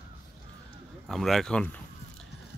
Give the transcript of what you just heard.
আমরা এখন।